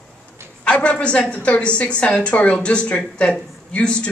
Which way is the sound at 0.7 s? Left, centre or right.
Left.